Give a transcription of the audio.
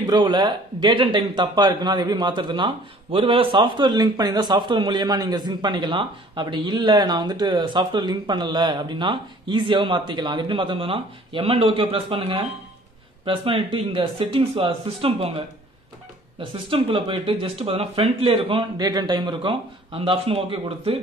ப்ரோவில் date and time தப்பாக இருக்குன்னா அது எப்படி மாற்றுறதுன்னா, ஒருவேளை சாஃப்ட்வேர் லிங்க் பண்ணியிருந்தா சாஃப்ட்வேர் மூலியமாக நீங்கள் சிங்க் பண்ணிக்கலாம். அப்படி இல்லை நான் வந்துட்டு சாஃப்ட்வேர் லிங்க் பண்ணலை அப்படின்னா ஈஸியாகவும் மாற்றிக்கலாம். அது எப்படி மாற்றணும்னா M and okay press பண்ணுங்க. ப்ரெஸ் பண்ணிட்டு இங்கே செட்டிங்ஸ் சிஸ்டம் போங்க. இந்த சிஸ்டம்குள்ளே போயிட்டு ஜஸ்ட் பார்த்தீங்கன்னா ஃப்ரண்ட்லேயே இருக்கும் date and time இருக்கும். அந்த ஆப்ஷன் ஓகே கொடுத்து.